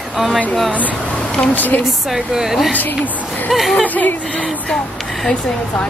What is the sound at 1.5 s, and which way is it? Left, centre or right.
Speech, left.